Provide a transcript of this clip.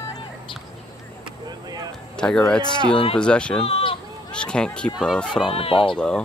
Tigerettes stealing possession. Just can't keep a foot on the ball though.